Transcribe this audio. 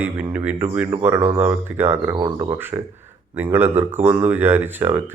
പിന്നെ വീണ്ടും വീണ്ടും പറയണമെന്ന് ആ വ്യക്തിക്ക് ആഗ്രഹമുണ്ട്. പക്ഷേ നിങ്ങൾ എതിർക്കുമെന്ന് വിചാരിച്ച് ആ വ്യക്തി.